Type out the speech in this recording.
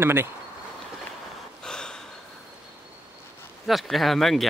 Meni. Pitäisikö mönkiä?